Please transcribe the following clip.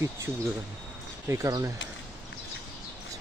কিচ্ছু বোঝা যায় না। এই কারণে।